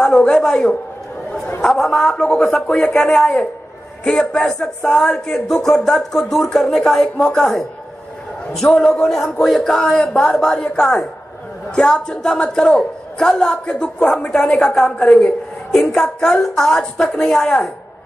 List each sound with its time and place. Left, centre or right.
0.0 s speech: centre
8.6 s speech: centre